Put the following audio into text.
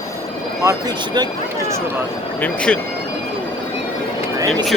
Parkın içinden geçiyorlar. Mümkün. Mümkün.